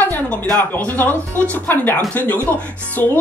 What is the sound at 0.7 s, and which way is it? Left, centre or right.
Speech, left.